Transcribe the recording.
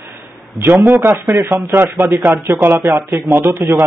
জম্মু ও কাশ্মীরে সন্ত্রাসবাদী কার্যকলাপে আর্থিক মদত যোগান।